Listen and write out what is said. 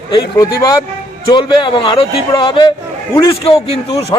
এই প্রতিবাদ চলবে এবং আরও তীব্র হবে। পুলিশকেও কিন্তু।